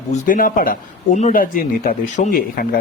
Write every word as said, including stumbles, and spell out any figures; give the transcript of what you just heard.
বুঝতে না পারা অন্য রাজ্যের নেতাদের সঙ্গে এখানকার।